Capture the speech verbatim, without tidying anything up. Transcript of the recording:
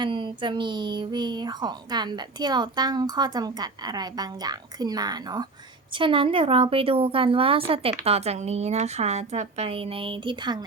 มันจะมี way ของการแบบที่เราตั้งข้อจำกัดอะไรบางอย่างขึ้นมาเนาะ ฉะนั้นเดี๋ยวเราไปดูกันว่า step ต่อจากนี้นะคะ จะไปในทิศทางไหน